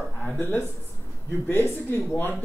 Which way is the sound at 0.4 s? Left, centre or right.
Left.